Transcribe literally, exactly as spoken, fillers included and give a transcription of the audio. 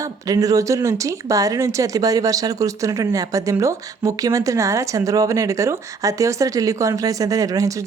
రెండు రోజుల నుంచి భారీ నుంచి అతి భారీ వర్షాలు కురుస్తున్నటువంటి నేపథ్యంలో ముఖ్యమంత్రి నారా చంద్రబాబు నాయుడు గారు అత్యవసర టెలికాన్ఫరెన్స్ అయితే నిర్వహించడం.